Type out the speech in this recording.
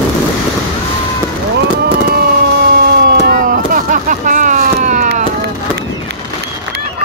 Oh!